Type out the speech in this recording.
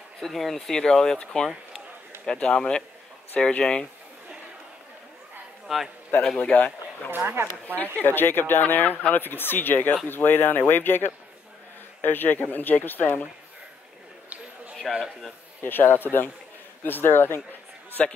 Sitting here in the theater all the way up the corner. Got Dominic, Sarah Jane. Hi. That ugly guy. And I have a flashlight. Got Jacob down there. I don't know if you can see Jacob. He's way down there. Wave, Jacob. There's Jacob and Jacob's family. Shout out to them. Yeah, shout out to them. This is their, I think, second.